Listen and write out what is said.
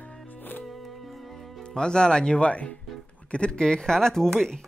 Hóa ra là như vậy. Cái thiết kế khá là thú vị.